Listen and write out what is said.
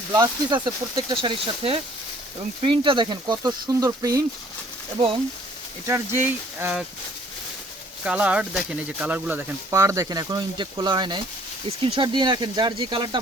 Blouse piece আছে প্রত্যেকটা শাড়ির সাথে। এবং প্রিন্টটা দেখেন কত সুন্দর প্রিন্ট। এবং এটার যেই কালার দেখেন, এই যে কালারগুলো দেখেন, পাড় দেখেন, এখনো ইনটেক খোলা হয় নাই। স্ক্রিনশট দিয়ে রাখেন যার যে কালারটা।